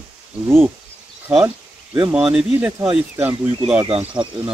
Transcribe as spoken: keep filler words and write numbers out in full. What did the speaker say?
Ruh, kalp ve manevi letaiften, duygulardan kat'ı.